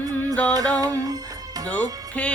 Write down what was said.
Sundaram. Dakshin.